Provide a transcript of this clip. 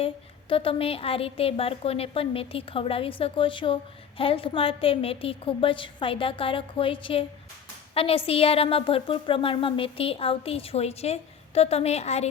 તો તમે આ રીતે બાળકોને પણ મેથી ખવડાવી શકો છો. હેલ્થ માટે મેથી ખૂબ જ ફાયદાકારક હોય છે અને શિયાળામાં ભરપૂર પ્રમાણમાં મેથી આવતી જ હોય છે. તો તમે આ રીતે.